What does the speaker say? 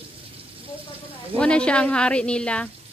Muna siya ang hari nila.